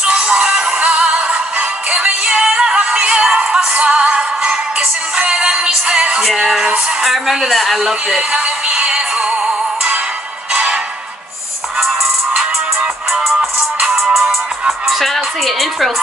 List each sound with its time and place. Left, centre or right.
0.0 s music: right
7.4 s speech: centre
8.3 s synthetic singing: right
10.5 s music: right
13.1 s music: centre
14.9 s speech: centre